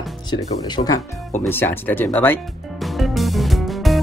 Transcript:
谢谢各位的收看，我们下期再见，拜拜。